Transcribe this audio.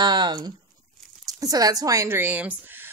So that's Hawaiian Dreams.